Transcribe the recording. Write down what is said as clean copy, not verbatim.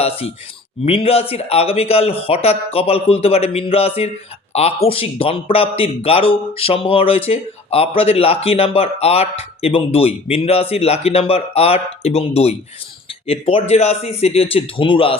রাশি। মীন রাশির আগামীকাল হঠাৎ কপাল খুলতে পারে। মীন রাশির আকস্মিক ধনপ্রাপ্তির গাঢ় সম্ভাবনা রয়েছে। আপনাদের লাকি নাম্বার 8 এবং 2। মীন রাশির লাকি নাম্বার 8 এবং 2। এরপর যে রাশি সেটি হচ্ছে ধনু রাশি।